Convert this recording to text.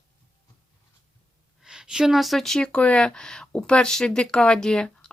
Що нас очікує у першій декаді?